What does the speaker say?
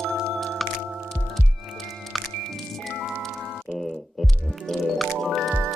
(no speech)